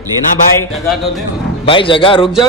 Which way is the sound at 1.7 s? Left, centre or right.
Centre.